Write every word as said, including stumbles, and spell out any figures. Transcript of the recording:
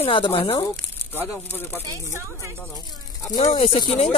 Nada mais não? Cada um vai fazer quatro minutos, não dá não. Não, esse aqui nem dá.